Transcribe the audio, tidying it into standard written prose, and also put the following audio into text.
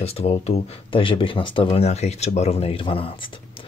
6 V, takže bych nastavil nějakých třeba rovných 12.